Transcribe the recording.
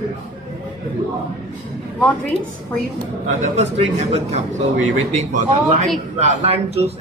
More drinks for you? The first drink haven't come, so we're waiting for the lime juice.